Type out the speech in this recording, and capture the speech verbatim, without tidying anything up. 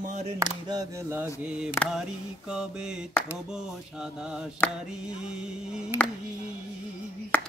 আমার নিরাগ লাগে ভারী, কবে ছোব সাদা শাড়ি।